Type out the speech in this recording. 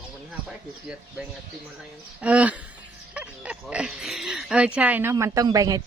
2,500ไปขี้เกียจแบ่งไอติมอะไรกัน เออ เออ ใช่เนาะมันต้องแบ่งไอ